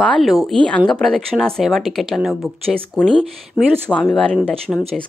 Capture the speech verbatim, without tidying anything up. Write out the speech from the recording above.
వాళ్ళు ఈ అంగ ప్రదక్షిణ సేవా టికెట్లను బుక్ చేసుకుని మీరు స్వామివారిని దర్శనం చేసుకో.